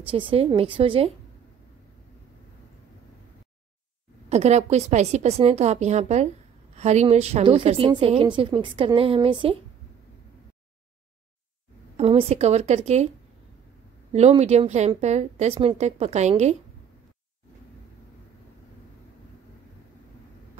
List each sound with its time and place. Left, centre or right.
0.0 s a woman's voice: centre
4.3 s a woman's voice: right
12.0 s a woman's voice: right
14.1 s a woman's voice: right